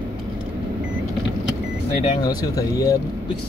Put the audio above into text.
Đây đang ở siêu thị Big.